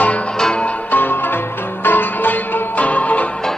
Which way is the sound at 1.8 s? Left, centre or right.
Left.